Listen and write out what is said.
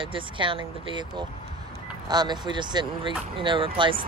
Discounting the vehicle if we just didn't replace.